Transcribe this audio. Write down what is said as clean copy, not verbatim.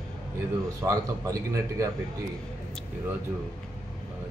ఏదో స్వాగతం పలికినట్టుగా పెట్టి ఈరోజు.